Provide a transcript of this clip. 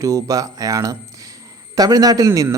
രൂപയാണ്. തമിഴ്നാട്ടിൽ നിന്നും.